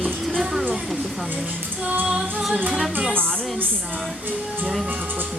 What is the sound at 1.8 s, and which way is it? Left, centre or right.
Music, right.